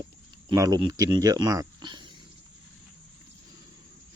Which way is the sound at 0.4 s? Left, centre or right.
Centre.